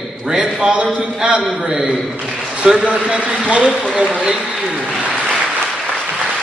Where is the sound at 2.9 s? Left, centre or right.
Right.